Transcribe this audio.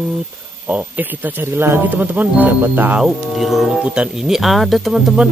Oke, kita cari lagi teman-teman. Siapa tahu di rerumputan ini ada teman-teman.